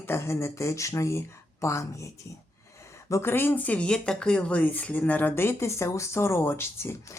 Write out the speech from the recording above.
Та генетичної пам'яті. В українців є такий вислів: народитися у сорочці.